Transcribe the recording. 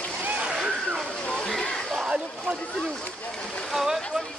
Ah, le froid du où? Ah ouais.